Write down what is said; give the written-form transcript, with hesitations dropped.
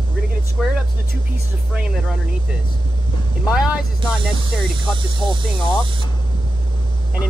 We're gonna get it squared up to the two pieces of frame that are underneath this. In my eyes, it's not necessary to cut this whole thing off. And in